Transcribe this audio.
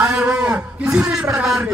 चाहे वो किसी भी प्रकार के।